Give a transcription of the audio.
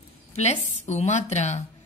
Plus ఉమాత్ర.